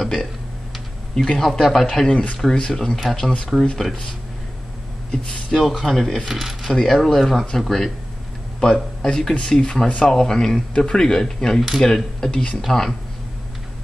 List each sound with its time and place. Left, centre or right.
0.0 s a sound: centre
1.1 s speech: centre
2.0 s speech: left
2.3 s speech: centre
3.7 s speech: centre
5.1 s speech: centre
6.7 s speech: centre
9.0 s speech: centre